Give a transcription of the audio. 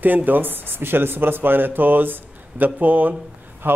Tendons, especially supraspinatus, the bone.